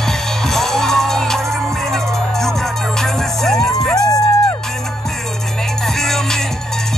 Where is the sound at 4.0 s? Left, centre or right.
Left.